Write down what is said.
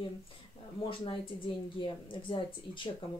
Можно эти деньги взять и чеком.